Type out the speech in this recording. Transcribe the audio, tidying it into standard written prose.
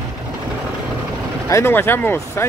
Ahí nos guachamos. Ahí.